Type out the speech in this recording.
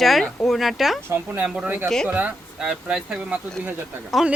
এটার ওড়নাটা সম্পূর্ণ এমব্রয়ডারি কাজ করা, আর প্রাইস থাকবে মাত্র 2000 টাকা। অনলি।